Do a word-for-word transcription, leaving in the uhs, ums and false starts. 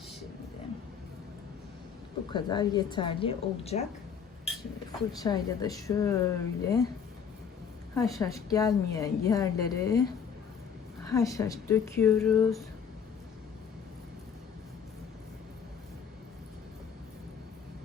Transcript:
Şimdi bu kadar yeterli olacak. Şimdi fırçayla da şöyle haşhaş gelmeyen yerlere haşhaş döküyoruz.